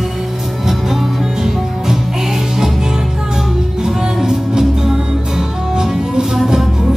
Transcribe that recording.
Et j'aime bien comme printemps.